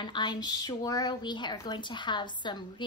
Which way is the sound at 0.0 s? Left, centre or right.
Centre.